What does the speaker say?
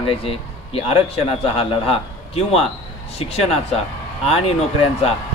सांगायचे की आरक्षणाचा हा लढा किंवा शिक्षणाचा आणि नोकऱ्यांचा.